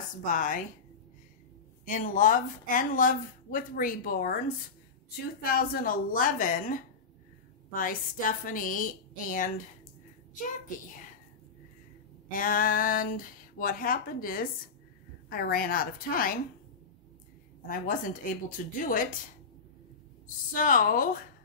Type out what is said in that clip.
By In Love and Love with Reborns, 2011 by Stephanie and Jackie. And what happened is I ran out of time and I wasn't able to do it. So